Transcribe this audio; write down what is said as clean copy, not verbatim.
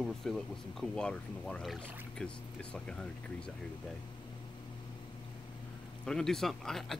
Overfill it with some cool water from the water hose because it's like 100 degrees out here today. But I'm gonna do something. I